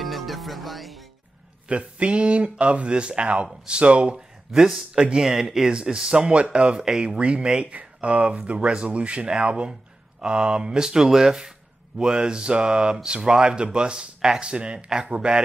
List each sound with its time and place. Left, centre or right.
0.0 s music: centre
1.7 s speech: right
6.9 s speech: centre
7.2 s speech: right